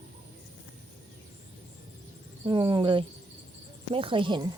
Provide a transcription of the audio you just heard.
งงเลย ไม่เคยเห็น